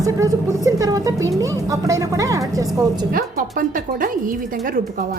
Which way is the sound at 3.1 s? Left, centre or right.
Right.